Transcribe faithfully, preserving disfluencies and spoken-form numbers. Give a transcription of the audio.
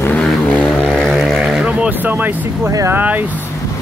Promoção mais cinco reais.